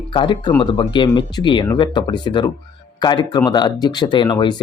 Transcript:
ಕಾರ್ಯಕ್ರಮದ ಬಗ್ಗೆ ಮೆಚ್ಚುಗೆಯನ್ನು ವ್ಯಕ್ತಪಡಿಸಿದರು. ಕಾರ್ಯಕ್ರಮದ ಅಧ್ಯಕ್ಷತೆಯನ್ನು ವಹಿಸಿ.